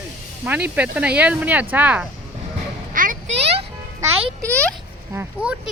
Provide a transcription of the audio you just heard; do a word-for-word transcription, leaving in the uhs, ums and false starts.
மணி இப்போ எத்தனை? ஏழு மணி ஆச்சா? அடுத்து நைட்டு. ஆ. ஊட்டி.